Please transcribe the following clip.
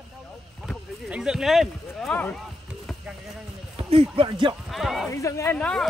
Anh dựng lên. Đó. Đi vào. Anh dựng lên đó.